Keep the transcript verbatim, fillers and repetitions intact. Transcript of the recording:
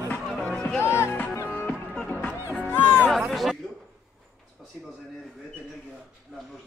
Игру. Спасибо за энергию. Эта энергия нам нужна.